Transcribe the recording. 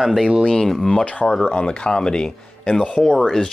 They lean much harder on the comedy, and the horror is